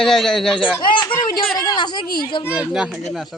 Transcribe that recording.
Video করে আছে কি? না, এখানে।